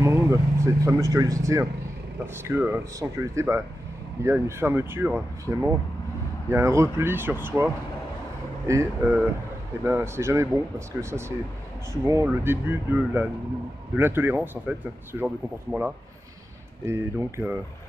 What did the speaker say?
Monde, cette fameuse curiosité, parce que sans curiosité, bah, il y a une fermeture finalement, il y a un repli sur soi, et ben c'est jamais bon, parce que ça c'est souvent le début de l'intolérance en fait, ce genre de comportement-là. Et donc